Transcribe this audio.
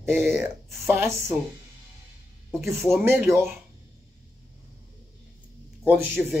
Façam o que for melhor quando estiver.